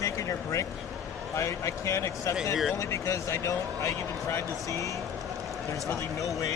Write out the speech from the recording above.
Taking your brick. I can't accept it only because I even tried to see. There's really no way.